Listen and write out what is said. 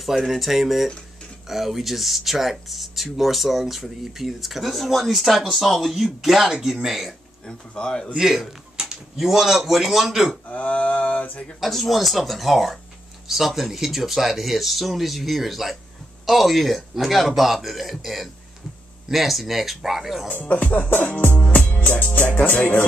Flight Entertainment. We just tracked 2 more songs for the EP that's coming out. This is one of these type of songs where you gotta get mad. All right, let's do it. You wanna? What do you wanna do? Take it. I just wanted something hard, something to hit you upside the head as soon as you hear it. It's like, oh yeah, I got a bob to that. And Nasty Nax brought it home. Check, check, check.